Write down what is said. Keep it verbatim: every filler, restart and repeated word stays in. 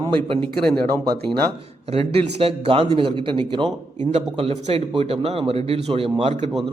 நம்ம இப்போ நிற்கிற இந்த இடம் பார்த்தீங்கன்னா ரெட் ஹில்ஸில் காந்தி நகர் கிட்ட நிற்கிறோம். இந்த பக்கம் லெஃப்ட் சைடு போயிட்டோம்னா நம்ம ரெட் ஹில்ஸோடைய மார்க்கெட் வந்துடும்.